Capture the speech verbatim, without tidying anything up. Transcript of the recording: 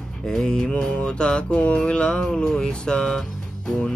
Ei muuta kuin lauluissa, kun.